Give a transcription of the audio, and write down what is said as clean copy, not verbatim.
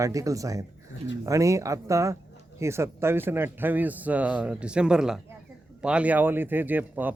Articles आहेत. आणि आत्ता हे 27 आणि 28 डिसेंबरला पाल यावल इथे जे.